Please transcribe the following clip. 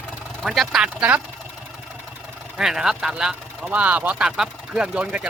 มันจะตัดนะครับ นี่นะครับ ตัดแล้ว เพราะว่าพอตัดปั๊บเครื่องยนต์ก็จะ